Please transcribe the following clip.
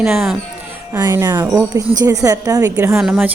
ఆయన ఓపెన్ చేశారట విగ్రహం.